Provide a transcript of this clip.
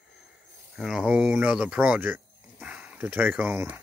And a whole nother project to take on.